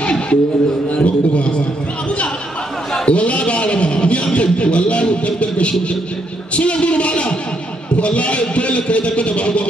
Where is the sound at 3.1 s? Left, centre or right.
Left.